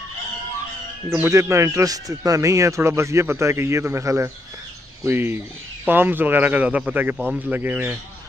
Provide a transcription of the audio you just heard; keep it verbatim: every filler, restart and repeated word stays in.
क्योंकि मुझे इतना इंटरेस्ट इतना नहीं है, थोड़ा बस ये पता है कि ये तो मेरे ख्याल है कोई पाम्स वगैरह का ज़्यादा पता है कि पाम्स लगे हुए हैं।